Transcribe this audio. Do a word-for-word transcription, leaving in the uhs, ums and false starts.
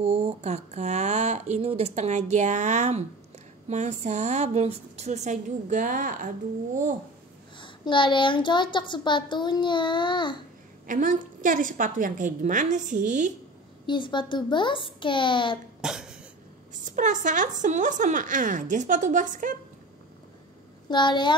Kakak, ini udah setengah jam. Masa belum selesai juga? Aduh. Nggak ada yang cocok sepatunya. Emang cari sepatu yang kayak gimana sih? Ya sepatu basket. Perasaan semua sama aja sepatu basket. Nggak ada yang.